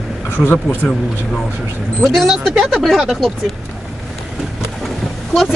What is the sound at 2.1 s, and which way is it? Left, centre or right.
Speech, centre.